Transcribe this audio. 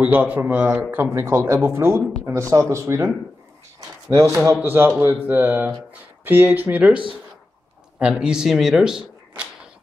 We got from a company called Ebboflod in the south of Sweden. They also helped us out with pH meters and EC meters.